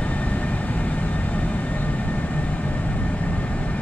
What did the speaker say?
(no speech)